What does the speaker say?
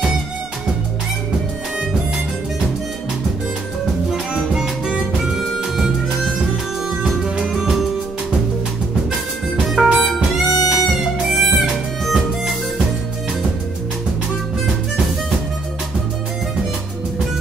(no speech)